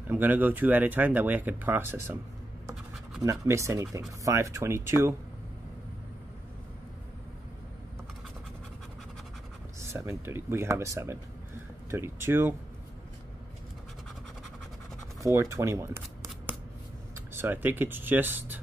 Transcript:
I'm going to go two at a time. That way I could process them. Not miss anything. 522. 730. We have a 7. 32. 421. So I think it's just